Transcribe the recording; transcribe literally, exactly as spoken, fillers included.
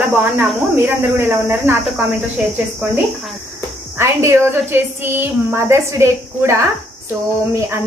బాగున్నాము. మీరందరూ కూడా ఎలా ఉన్నారు నాతో కామెంట్లో షేర్ చేసుకోండి. అండ్ ఈ రోజు వచ్చేసి మదర్స్ డే కూడా. సో మీ.